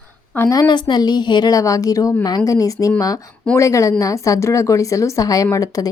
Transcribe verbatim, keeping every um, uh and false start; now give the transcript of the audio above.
ಅನಾನಸ್ನಲ್ಲಿ ಹೇರಳವಾಗಿರೋ manganese ನಿಮ್ಮ ಮೂಳೆಗಳನ್ನು ಸದೃಢಗೊಳಿಸಲು ಸಹಾಯ ಮಾಡುತ್ತದೆ.